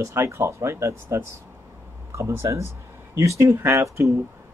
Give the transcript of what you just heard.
High cost, right? That's common sense. You still have to